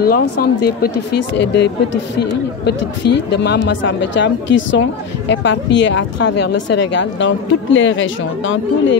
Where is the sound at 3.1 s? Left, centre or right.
Left.